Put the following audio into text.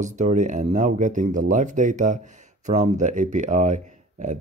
Repository, and now getting the live data from the API.